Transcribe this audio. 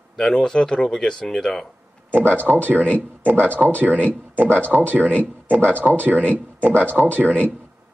나누어서 들어보겠습니다. Well, that's called tyranny. Well, that's called tyranny. Well, that's called tyranny. Well, that's called tyranny. Well, that's called tyranny.